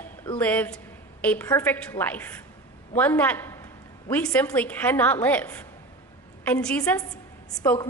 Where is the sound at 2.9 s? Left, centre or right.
Centre.